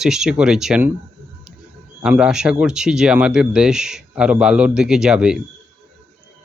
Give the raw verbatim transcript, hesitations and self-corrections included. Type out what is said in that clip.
সৃষ্টি করেছেন। আমরা আশা করছি যে আমাদের দেশ আরও ভালোর দিকে যাবে।